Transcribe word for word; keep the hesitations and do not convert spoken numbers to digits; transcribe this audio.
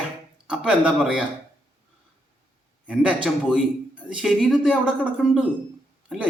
അപ്പം എന്താ പറയുക? എന്റെ അച്ഛൻ പോയി, അത് ശരീരത്തെ അവിടെ കിടക്കുന്നുണ്ട് അല്ലേ?